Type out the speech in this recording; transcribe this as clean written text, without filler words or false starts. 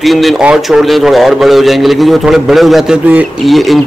3 दिन और छोड़ दें, थोड़े और बड़े हो जाएंगे। लेकिन जो थोड़े बड़े हो जाते हैं तो ये।